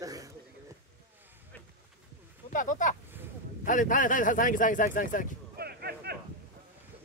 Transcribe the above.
取った取った。 Thank you, thank you, thank you, thank you, thank you.